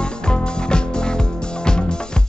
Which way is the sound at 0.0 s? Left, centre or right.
Left.